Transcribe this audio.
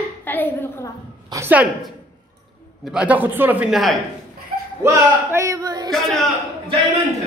عليه بالقرآن. أحسنت. نبقى تاخد صورة في النهاية. طيب. وكان زي ما أنت.